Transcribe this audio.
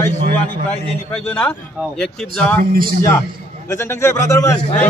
जुवानिफ्राय जेनिफ्रायबो ना एक्टिभ जा, फिट जा। गोजोनथोंसै ब्रादारमोन।